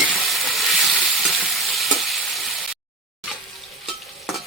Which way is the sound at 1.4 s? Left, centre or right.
Centre.